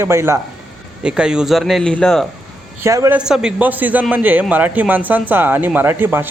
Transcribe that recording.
बैला. एका युजरने लिहिलं, ह्यावेळेसचा big boss season म्हणजे मराठी माणसांचा आणि मराठी भाषा.